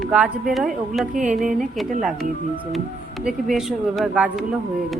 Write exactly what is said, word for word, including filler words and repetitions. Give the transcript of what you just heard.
গাছ বেরোয়, ওগুলোকে এনে এনে কেটে লাগিয়ে দিয়েছিলাম। দেখি বেশ এবার গাছগুলো হয়ে গেছে।